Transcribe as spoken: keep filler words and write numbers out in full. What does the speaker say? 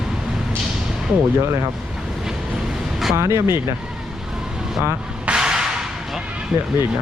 โอ้เยอะเลยครับ ปลาเนี่ยมีอีกนะ ปลา เนี่ยมีอีกนะ